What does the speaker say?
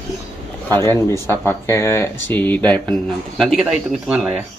Kalian bisa pakai si diamond nanti. Nanti kita hitung-hitungan lah ya.